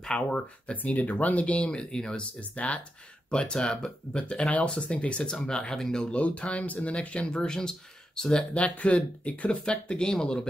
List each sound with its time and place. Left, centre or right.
0.0 s speech: left
2.5 s speech: left
3.3 s speech: centre
6.0 s speech: left
7.3 s speech: centre
8.5 s speech: left; by 10.5 s centre